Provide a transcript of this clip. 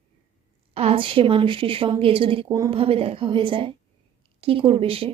আজ সে মানুষটির সঙ্গে যদি কোনোভাবে দেখা হয়ে যায়, কি করবে সে?